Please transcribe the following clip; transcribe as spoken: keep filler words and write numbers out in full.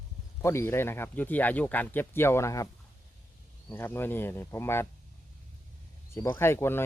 พอดีเลยนะครับ อยู่ที่อายุการเก็บเกี่ยวนะครับ นี่ครับหน่วยนี้นี่ผมว่า สิบ่ไข่กวนหน่วย